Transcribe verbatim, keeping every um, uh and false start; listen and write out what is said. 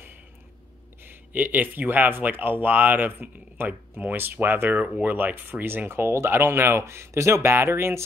if you have like a lot of like moist weather or like freezing cold. I don't know. There's no battery inside.